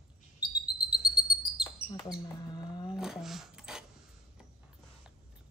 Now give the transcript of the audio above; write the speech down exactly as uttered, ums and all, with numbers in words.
มาก่อนนะมาก่อนนะ